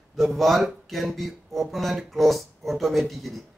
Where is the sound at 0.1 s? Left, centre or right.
Centre.